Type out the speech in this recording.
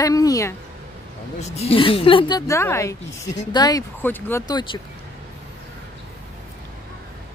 Дай мне. Подожди. Да дай. Дай хоть глоточек.